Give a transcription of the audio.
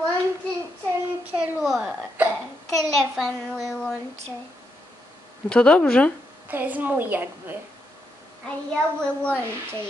Włączę ten telefon wyłączę. No to dobrze. To jest mój jakby. Ale ja wyłączę.